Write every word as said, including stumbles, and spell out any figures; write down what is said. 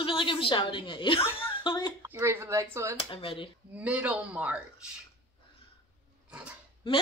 I feel like I'm shouting at you. You ready for the next one? I'm ready. Middlemarch.